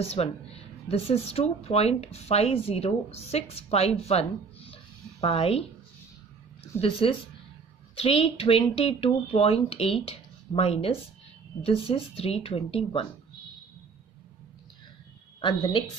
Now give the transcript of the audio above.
This one, this is 2.50651 by this is 322.8 minus this is 321. And the next